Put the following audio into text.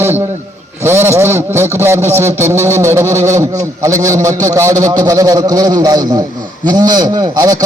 ഫോറസ്റ്റിൽ തേക്ക് പ്ലാന്റേഷനിൽ തെന്നിങ്ങും ഇടമുറികളും അല്ലെങ്കിൽ മറ്റ് കാടുവെട്ട് പല വർക്കുകളും ഉണ്ടായിരുന്നു. ഇന്ന് അതൊക്കെ.